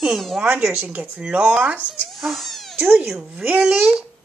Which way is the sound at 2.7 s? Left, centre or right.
Right.